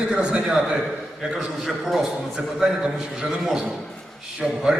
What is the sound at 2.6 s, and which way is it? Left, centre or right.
Speech, right.